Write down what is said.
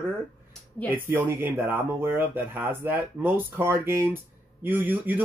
Yes. It's the only game that I'm aware of that has that. Most card games, you do